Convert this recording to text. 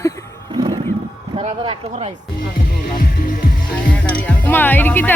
মা, এটা কি?